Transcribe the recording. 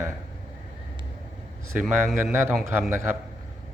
เสมาเงินหน้าทองคำนะครับ